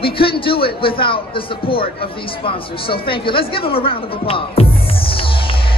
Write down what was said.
We couldn't do it without the support of these sponsors, so thank you. Let's give them a round of applause.